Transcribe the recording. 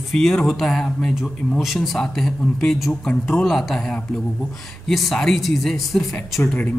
Fear होता है आप में, जो इमोशंस आते हैं उन पे जो कंट्रोल आता है आप लोगों को, ये सारी चीज़ें सिर्फ एक्चुअल ट्रेडिंग।